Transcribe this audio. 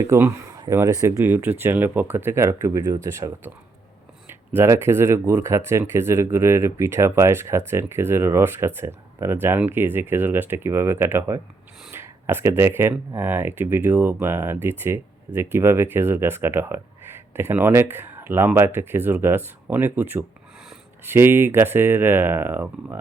আলাইকুম, Mrs agro YouTube চ্যানেলের পক্ষ থেকে আরেকটি ভিডিওতে স্বাগত। যারা খেজুরের গুড় খাচ্ছেন, খেজুরের গুড়ের পিঠা পায়েস খাচ্ছেন, খেজুরের রস খাচ্ছেন, তারা জানেন কি যে খেজুর গাছটা কীভাবে কাটা হয়? আজকে দেখেন একটি ভিডিও দিচ্ছে যে কিভাবে খেজুর গাছ কাটা হয়। দেখেন অনেক লম্বা একটা খেজুর গাছ, অনেক উঁচু। সেই গাছের।